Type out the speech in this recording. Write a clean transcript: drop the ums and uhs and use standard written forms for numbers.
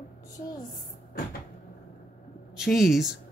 Cheese. Cheese?